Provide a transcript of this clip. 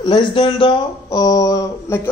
Less than the like.